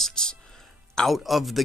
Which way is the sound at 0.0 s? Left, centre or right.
Centre.